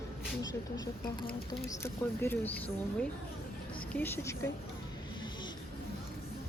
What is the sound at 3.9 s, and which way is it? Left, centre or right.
Speech, centre.